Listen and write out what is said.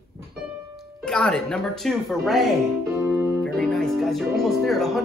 Got it. Number 2 for Ray. Very nice, guys. You're almost there at 100.